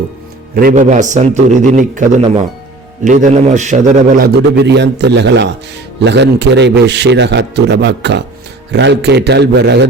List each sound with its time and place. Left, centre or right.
0.5 s a man's voice: right